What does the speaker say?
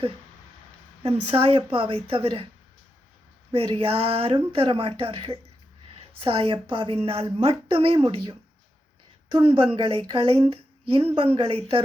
நம் சாயப்பாவை தவிர வேறு யாரும் தரமாட்டார்கள். சாயப்பாவினால் மட்டுமே முடியும். துன்பங்களை களைந்து இன்பங்களை தரும்.